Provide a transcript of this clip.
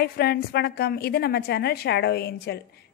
Hi friends, வணக்கம். இது நம்ம channel shadow angel.